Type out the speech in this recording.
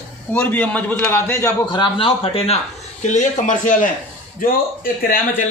और भी हम मजबूत लगाते हैं जो आपको ख़राब ना हो, फटे ना, के लिए कमर्शियल है जो एक किराया में चल।